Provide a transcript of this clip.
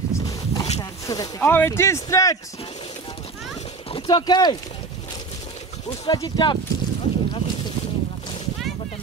So that they Oh, it is straight. It's okay. We'll stretch it up.